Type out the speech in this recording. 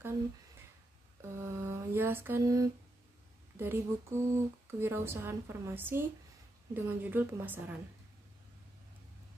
Akan menjelaskan dari buku Kewirausahaan Farmasi dengan judul Pemasaran.